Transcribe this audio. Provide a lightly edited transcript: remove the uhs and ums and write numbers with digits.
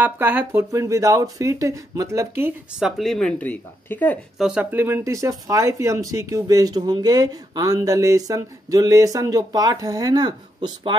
आपका है footprint without feet, मतलब कि सप्लीमेंट्री का, ठीक है। तो सप्लीमेंट्री से 5 MCQ based होंगे on the lesson, जो लेसन जो पाठ है ना, उस पाठ।